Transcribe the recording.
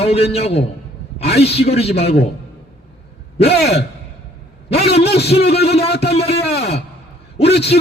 나오겠냐고. 아이씨 거리지 말고. 왜? 나는 목숨을 걸고 나왔단 말이야. 우리.